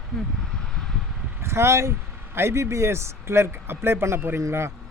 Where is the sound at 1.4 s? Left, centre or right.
Right.